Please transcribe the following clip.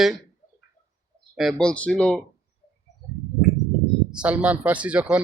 বলছিল, সালমান ফার্সি যখন